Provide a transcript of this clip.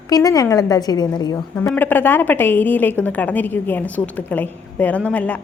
പിന്നെ ഞങ്ങൾ എന്താ ചെയ്തതെന്നറിയോ? നമ്മുടെ പ്രധാനപ്പെട്ട ഏരിയയിലേക്കൊന്ന് കടന്നിരിക്കുകയാണ് സുഹൃത്തുക്കളെ. വേറൊന്നുമല്ല,